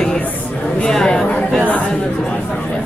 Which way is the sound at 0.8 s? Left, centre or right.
Centre.